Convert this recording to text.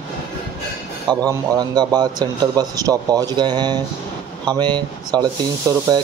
अब हम Aurangabad central bus stop पहुंच गए हैं। हमें 350 रुपये।